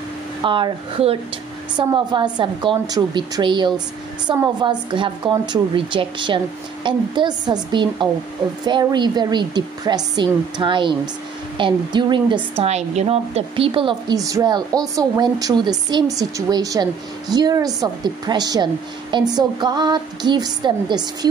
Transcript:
are hurt. Some of us have gone through betrayals. Some of us have gone through rejection. And this has been a very, very depressing times. And during this time, you know, the people of Israel also went through the same situation, years of depression. And so God gives them this few